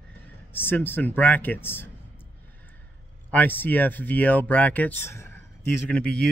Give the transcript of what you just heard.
Simpson brackets, ICFVL brackets. These are going to be